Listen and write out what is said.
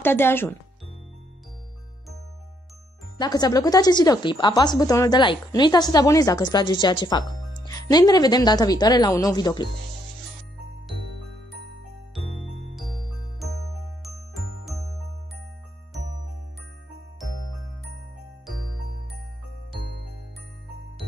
De ajun. Dacă ți-a plăcut acest videoclip, apasă butonul de like. Nu uita să te abonezi dacă îți place ceea ce fac. Noi ne revedem data viitoare la un nou videoclip.